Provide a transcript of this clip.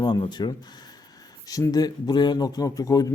anlatıyorum. Şimdi buraya nokta nokta koydum.